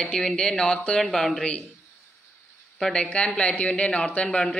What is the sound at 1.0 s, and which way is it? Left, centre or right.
Speech, centre.